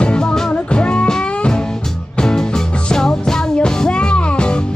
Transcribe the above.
On a crack, salt down your back.